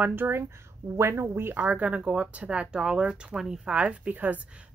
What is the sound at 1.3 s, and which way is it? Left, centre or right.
Speech, right.